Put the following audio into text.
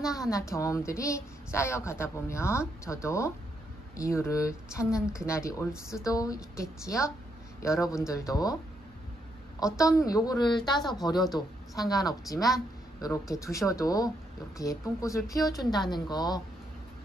하나하나 경험들이 쌓여가다 보면 저도 이유를 찾는 그날이 올 수도 있겠지요. 여러분들도 어떤 요거를 따서 버려도 상관없지만 이렇게 두셔도 이렇게 예쁜 꽃을 피워준다는 거.